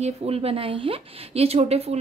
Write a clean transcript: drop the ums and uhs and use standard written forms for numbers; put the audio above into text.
ये फूल बनाए हैं, ये छोटे फूल।